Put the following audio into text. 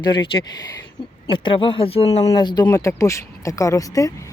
До речі, трава газонна у нас вдома також така росте.